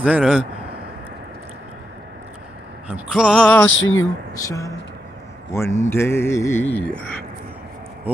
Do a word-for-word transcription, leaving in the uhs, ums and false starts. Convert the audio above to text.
That uh, I'm crossing you side one day.